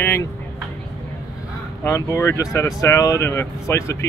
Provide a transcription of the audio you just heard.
On board, just had a salad and a slice of pizza.